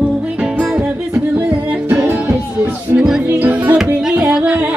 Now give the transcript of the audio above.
My love is filled with laughter. This is truly a really ever.